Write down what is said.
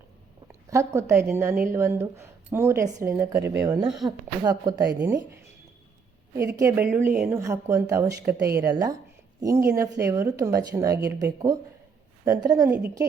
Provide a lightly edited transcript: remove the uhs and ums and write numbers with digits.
ಹಾಕ್ಕೋತಾ ಇದ್ದೀನಿ. ನಾನಿಲ್ಲಿ ಒಂದು 3 ಎಸಳಿನ ಕರಿಬೇವನ್ನು ಹಾಕ್ಕೋತಾ ಇದ್ದೀನಿ. ಇದಕ್ಕೆ ಬೆಳ್ಳುಳ್ಳಿ ಏನು ಹಾಕುವಂಥ ಅವಶ್ಯಕತೆ ಇರಲ್ಲ. ಇಂಗಿನ ಫ್ಲೇವರು ತುಂಬ ಚೆನ್ನಾಗಿರಬೇಕು. ನಂತರ ನಾನು ಇದಕ್ಕೆ